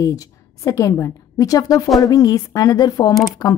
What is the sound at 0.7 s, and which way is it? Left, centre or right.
A woman's voice, left.